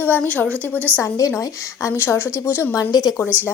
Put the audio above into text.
আমি সরস্বতী পুজো সানডে নয়, আমি সরস্বতী পুজো মানডেতে করেছিলাম।